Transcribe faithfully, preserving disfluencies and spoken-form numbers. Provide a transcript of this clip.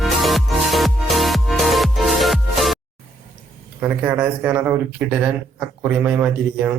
അങ്ങനെ കേടായ സ്കാനർ ഒരു കിടിലൻ അക്വേറിയമായി മാറ്റിയിരിക്കുകയാണ്.